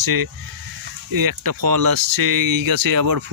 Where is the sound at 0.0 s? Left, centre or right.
Right.